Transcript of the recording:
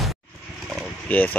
Okey.